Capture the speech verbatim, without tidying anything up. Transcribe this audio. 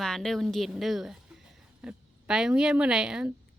านเด้อมันเย็นเด้อ ไปโรงเรียนมื้อใด.